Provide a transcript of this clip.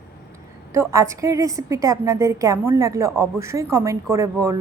তো আজকের রেসিপিটা আপনাদের কেমন লাগলো অবশ্যই কমেন্ট করে বলবেন।